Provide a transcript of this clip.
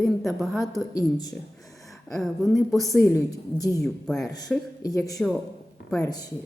Та багато інших. Вони посилюють дію перших, і якщо перші